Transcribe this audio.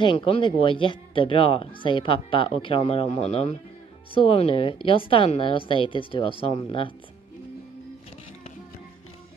Tänk om det går jättebra, säger pappa och kramar om honom. Sov nu, jag stannar hos dig tills du har somnat.